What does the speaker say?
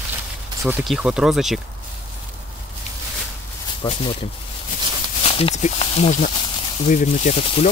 С вот таких вот розочек. Посмотрим. В принципе, можно вывернуть этот кулек.